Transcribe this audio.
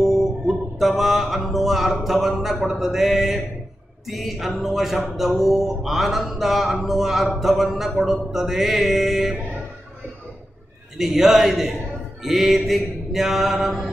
ಉತ್ತಮ ಅನ್ನುವ ಅರ್ಥವನ್ನು ಕೊಡ್ತದೆ. ತಿ ಅನ್ನುವ ಶಬ್ದವು ಆನಂದ ಅನ್ನುವ ಅರ್ಥವನ್ನು ಕೊಡುತ್ತದೆ. ಇಲ್ಲಿ ಯ ಇದೆ. ಏತಿ ಜ್ಞಾನಂ.